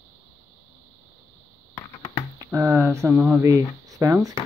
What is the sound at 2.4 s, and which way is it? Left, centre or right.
Speech, centre.